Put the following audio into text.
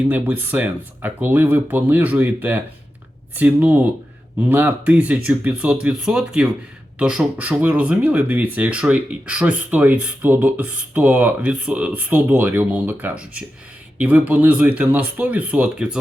Небудь сенс. А коли ви понижуєте ціну на 1500%, то що ви розуміли, дивіться, якщо щось стоїть 100 доларів, умовно кажучи, і ви понизуєте на 100%, це